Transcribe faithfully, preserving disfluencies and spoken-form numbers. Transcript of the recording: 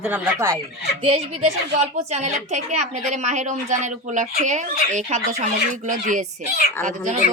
আমরা পাই। দেশ বিদেশের গল্প চ্যানেলের থেকে আপনাদের মাহে রমজানের উপলক্ষে এই খাদ্য সামগ্রীগুলো দিয়েছে, তাদের জন্য।